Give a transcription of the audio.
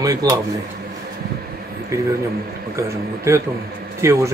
Главный. И перевернем, покажем вот эту. Те уже.